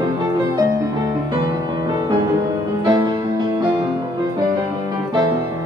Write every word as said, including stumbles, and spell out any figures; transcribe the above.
(no speech)